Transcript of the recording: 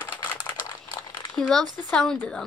He loves the sound of them.